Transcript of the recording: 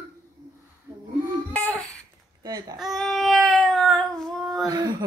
Кто это?